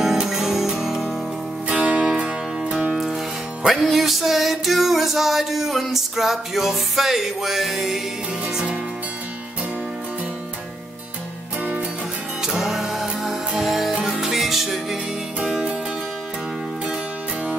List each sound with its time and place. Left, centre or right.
0.2 s music: centre
1.7 s music: centre
3.6 s music: centre
12.4 s music: centre
15.4 s music: centre